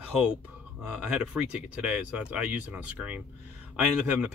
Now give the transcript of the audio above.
Hope. I had a free ticket today, so I used it on Scream. I ended up having to